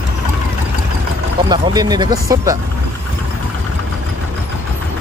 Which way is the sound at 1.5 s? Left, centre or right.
Centre.